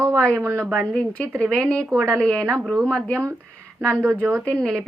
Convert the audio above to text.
మనోవాయువులను బంధించి త్రివేణి కూడలి అయిన భ్రూమధ్యం నందు జ్యోతిని నిలిపి.